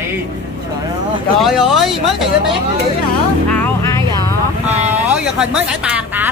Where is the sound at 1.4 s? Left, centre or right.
Centre.